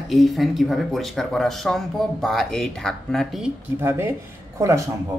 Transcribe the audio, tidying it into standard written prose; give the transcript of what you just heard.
এই ফ্যান কিভাবে পরিষ্কার করা সম্ভব বা এই ঢাকনাটি কিভাবে খোলা সম্ভব।